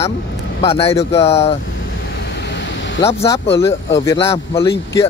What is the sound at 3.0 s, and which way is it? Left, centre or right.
Speech, centre.